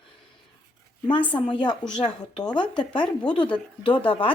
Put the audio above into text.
Маса моя вже готова, тепер буду додавати.